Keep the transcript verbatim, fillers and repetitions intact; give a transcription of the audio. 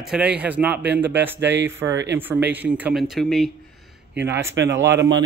Today has not been the best day for information coming to me. You know, I spent a lot of money.